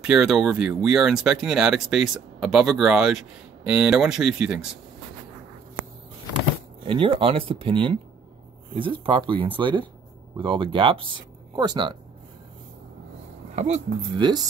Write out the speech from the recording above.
Pierre with Overvue. We are inspecting an attic space above a garage, and I want to show you a few things. In your honest opinion, is this properly insulated with all the gaps? Of course not. How about this